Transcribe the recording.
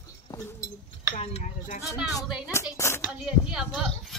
पानी आएर जान्छ। आउँदैन, त्यही पनि अलिअलि अब।